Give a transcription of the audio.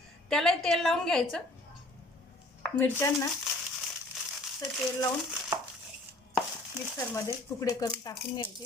त्यालाही तेल लावून घ्यायचं मिरच्यांना, तर तेल लावून मिक्सरमध्ये तुकडे करून टाकून घ्यायचे.